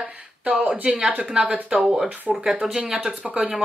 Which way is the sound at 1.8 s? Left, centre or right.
Centre.